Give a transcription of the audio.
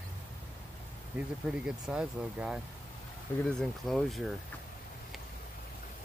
He's a pretty good sized little guy. Look at his enclosure.